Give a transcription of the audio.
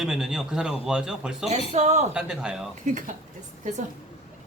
그러면은요, 그 사람은 뭐 하죠? 벌써? 됐어. 딴 데 가요. 그러니까 됐어. 됐어.